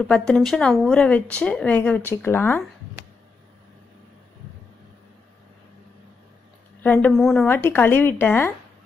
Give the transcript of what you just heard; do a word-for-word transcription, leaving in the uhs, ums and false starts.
பத்து நிமிஷம் நான் ஊற வச்சு வேக வச்சுக்கலாம். ரெண்டு மூணு வாட்டி கழுவிட்டேன்.